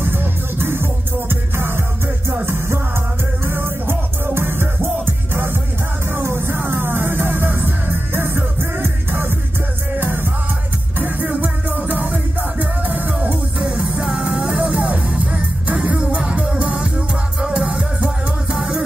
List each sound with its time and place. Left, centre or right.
0.0 s music: right
3.4 s music: right
13.2 s music: centre